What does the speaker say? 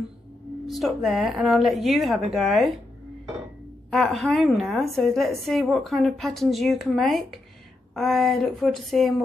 Stop there and I'll let you have a go at home now. So let's see what kind of patterns you can make. I look forward to seeing